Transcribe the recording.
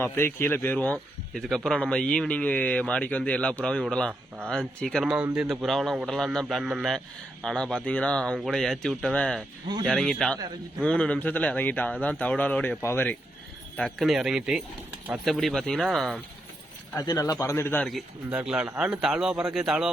அப்படியே கீழே போயிடுவோம். இதுக்கப்புறம் நம்ம ஈவினிங் மாடிக்கு வந்து எல்லா புறாவையும் விடலாம். நான் சீக்கிரமாக வந்து இந்த புறாவெல்லாம் விடலான்னு தான் பிளான் பண்ணேன். ஆனால் பார்த்தீங்கன்னா அவங்க கூட ஏற்றி விட்டவன் இறங்கிட்டான். 3 நிமிஷத்தில் இறங்கிட்டான். அதுதான் தவிடாலோடைய பவரு. டக்குன்னு இறங்கிட்டு மற்றபடி பார்த்தீங்கன்னா அது நல்லா பறந்துட்டு தான் இருக்குது. இந்த இடத்துல நானும் தாழ்வா பறக்கு தாழ்வா.